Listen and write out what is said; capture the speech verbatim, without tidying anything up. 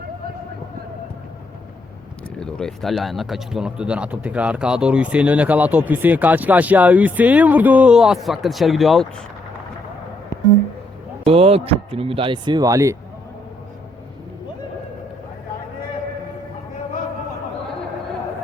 İleri doğru Eftal ayağına kaçırdı nokta dönen top tekrar arkaya doğru Hüseyin öne kalan top, Hüseyin karşı karşıya, Hüseyin vurdu. Asfakla dışarı gidiyor, out. Köklü'nün müdahalesi Vali.